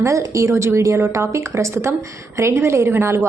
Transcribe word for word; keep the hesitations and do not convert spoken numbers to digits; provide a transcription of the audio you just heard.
ఈరోజు వీడియోలో టాపిక్ ప్రస్తుతం రెండు వేల ఇరవై నాలుగు.